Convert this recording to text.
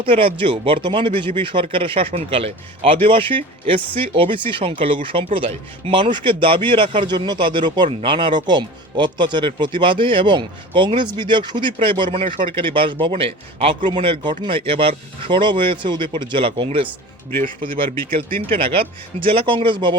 রাজ্যেও বর্তমান বিজেপি সরকারের শাসনকালে আদিবাসী, এসসি, ওবিসি সংখ্যালঘু সম্প্রদায় মানুষকে দাবিয়ে রাখার জন্য তাদের উপর নানা রকম অত্যাচারের প্রতিবাদে এবং কংগ্রেস বিধায়ক সুদীপ রায় বর্মনের সরকারি বাসভবনে আক্রমণের ঘটনায় এবার সরব হয়েছে উদয়পুর জেলা কংগ্রেস। বৃহস্পতিবার বিকেল 3টে নাগাদ জেলা কংগ্রেস ভবন।